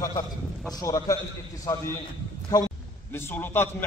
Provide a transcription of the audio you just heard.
الشركاء الاقتصاديين كون للسلطات.